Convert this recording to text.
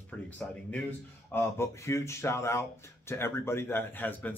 Pretty exciting news. But huge shout out to everybody that has been